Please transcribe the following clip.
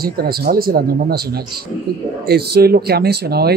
Internacionales y las normas nacionales. Eso es lo que ha mencionado.